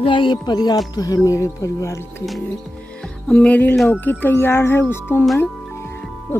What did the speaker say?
ये पर्याप्त है मेरे परिवार के लिए। अब मेरी लौकी तैयार है, उसको मैं।